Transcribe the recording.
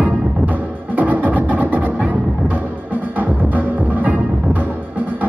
(no speech)